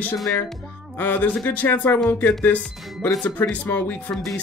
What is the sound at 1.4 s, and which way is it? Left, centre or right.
Speech, left.